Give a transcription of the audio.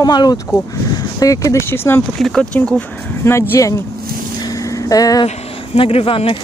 Pomalutku. Tak jak kiedyś cisnąłem po kilka odcinków na dzień nagrywanych.